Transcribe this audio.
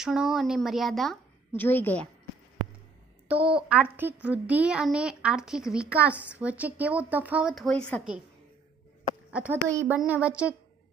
લક્ષણો અને મર્યાદા જોઈ ગયા. તો આર્થિક વૃદ્ધિ અને આર્થિક વિકાસ વચ્ચે કેવો તફાવત હોઈ શકે અથવા તો એ બંને વચ્ચે